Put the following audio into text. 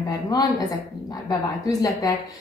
Van, ezek már bevált üzletek.